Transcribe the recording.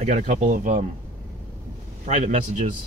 I got a couple of private messages.